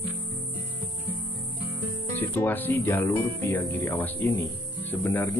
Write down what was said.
Situasi jalur via Giri Awas ini sebenarnya